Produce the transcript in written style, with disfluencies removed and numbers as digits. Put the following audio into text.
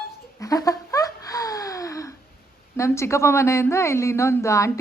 ನಮ್ಮ ಚಿಕ್ಕಪ್ಪ ಮನೆಯಿಂದ ಇಲ್ಲಿ ಇನ್ನೊಂದು ಆಂಟಿ.